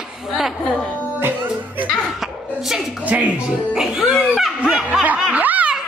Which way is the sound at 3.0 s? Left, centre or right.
Right.